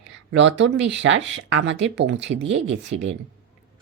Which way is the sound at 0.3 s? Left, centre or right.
Right.